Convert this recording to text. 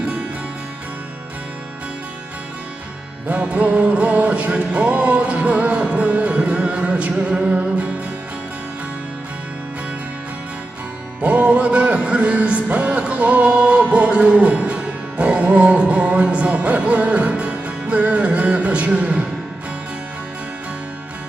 Напророчить, отже, прирече. Поведе крізь пекло бою, бо вогонь запеклих не тече.